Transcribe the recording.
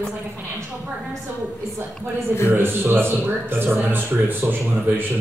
There's like a financial partner, so is like, what is it in There is, so BC Works? that's our Ministry of Social Innovation.